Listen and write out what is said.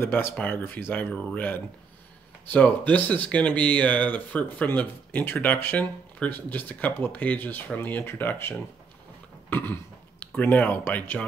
The best biographies I've ever read. So this is going to be from the introduction, first, just a couple of pages from the introduction. Grinnell by John.